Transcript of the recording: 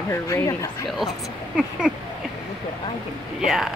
Her reining skills. Look what I can do. Yeah.